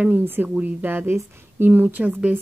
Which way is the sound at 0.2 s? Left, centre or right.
Right.